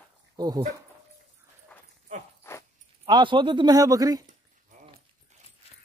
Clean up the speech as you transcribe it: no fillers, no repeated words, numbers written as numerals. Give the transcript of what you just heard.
ओहो, आ सोजत में है बकरी।